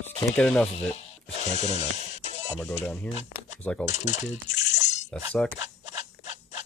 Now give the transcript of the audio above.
Just can't get enough of it. Just can't get enough. I'm gonna go down here, just like all the cool kids that suck.